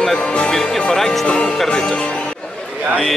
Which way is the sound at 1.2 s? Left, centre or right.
Left.